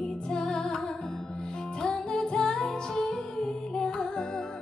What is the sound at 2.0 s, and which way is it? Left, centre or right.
Music, centre.